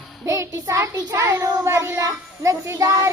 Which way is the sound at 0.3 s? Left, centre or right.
Right.